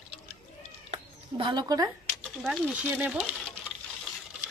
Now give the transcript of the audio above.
ভালো করে এবার মিশিয়ে নেব।